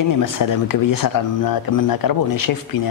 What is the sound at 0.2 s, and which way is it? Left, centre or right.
Speech, left.